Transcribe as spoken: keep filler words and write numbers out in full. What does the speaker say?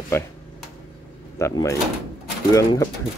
ไป ตัดใหม่เปลืองครับ